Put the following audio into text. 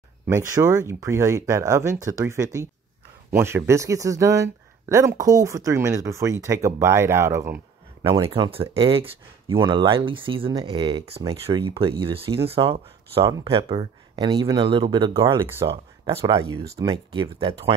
Make sure you preheat that oven to 350. Once your biscuits is done, let them cool for 3 minutes before you take a bite out of them. Now, when it comes to eggs, you want to lightly season the eggs. Make sure you put either seasoned salt, salt and pepper, and even a little bit of garlic salt. That's what I use to give it that twang.